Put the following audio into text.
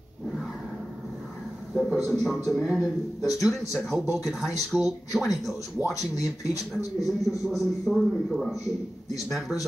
That President Trump demanded that students at Hoboken High School joining those watching the impeachment. His interest was in furthering corruption. These members